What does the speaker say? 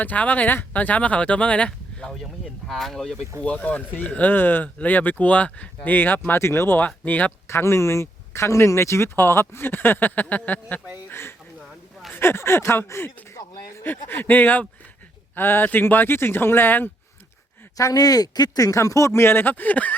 ตอนเช้าว่าไงนะตอนเช้ามาเขากระโจมว่าไงนะ เรายังไม่เห็นทางเราอย่าไปกลัวก่อนสิ เออเราอย่าไปกลัวนี่ครับมาถึงแล้วก็บอกว่านี่ครับ ครั้งหนึ่งครั้งหนึ่งในชีวิตพอครับ ไปทำงานดีกว่า ทำ สองแรง นี่ครับ สิงห์บอยคิดถึงทองแรง ช่างนี่คิดถึงคำพูดเมียเลยครับ